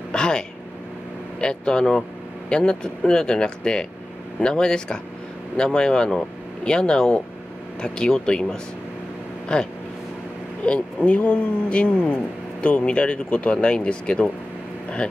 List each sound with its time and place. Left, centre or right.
0.1 s speech: centre